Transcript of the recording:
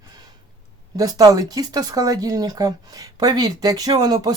Достали тісто з холодильника. Повірте, якщо воно